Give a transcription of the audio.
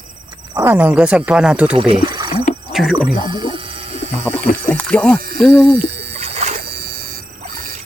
Ah, nanggasag pa na tutubi. Chuyo, ano yun? Mga kapakners. Ay, di nga.